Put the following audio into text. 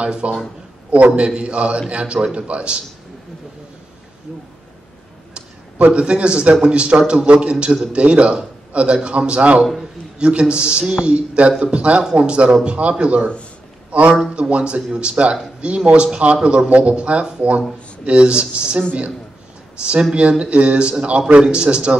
iPhone or maybe an Android device. But the thing is that when you start to look into the data that comes out, you can see that the platforms that are popular aren't the ones that you expect. The most popular mobile platform is Symbian. Symbian is an operating system.